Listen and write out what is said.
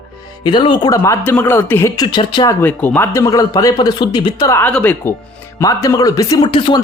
ಇದೆಲ್ಲವೂ ಕೂಡ ಮಾಧ್ಯಮಗಳ ಅತಿ ಹೆಚ್ಚು ಚರ್ಚೆ ಆಗಬೇಕು. ಮಾಧ್ಯಮಗಳಲ್ಲಿ ಪದೇ ಪದೇ ಸುದ್ದಿ ಬಿತ್ತರ ಆಗಬೇಕು. ಮಾಧ್ಯಮಗಳು ಬಿಸಿ ಮುಟ್ಟಿಸುವಂತ.